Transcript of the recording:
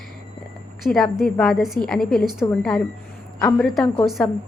క్షీరాబ్ది ద్వాదశి అని పిలుస్తూ ఉంటారు. అమృతం కోసం.